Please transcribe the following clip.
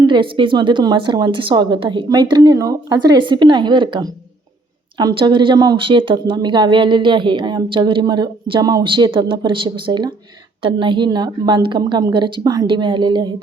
रेसिपीजमध्ये तुम्हा सर्वांचं स्वागत आहे. मैत्रिणींनो, आज रेसिपी नाही बरं का. आमच्या घरी ज्या मावशी येतात ना, मी गावी आलेली आहे आणि आमच्या घरी ज्या मावशी येतात ना फरशी पुसायला, त्यांनाही ना बांधकाम कामगाराची भांडी मिळालेली आहेत.